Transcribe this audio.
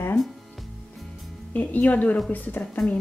E io adoro questo trattamento.